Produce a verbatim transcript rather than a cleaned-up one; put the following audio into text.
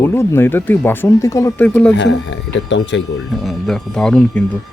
হলুদ না, এটা ঠিক বাসন্তী কালার টাইপের লাগছে না? হ্যাঁ হ্যাঁ, এটা তংচাই গোল্ড। হ্যাঁ, দেখো দারুণ কিন্তু।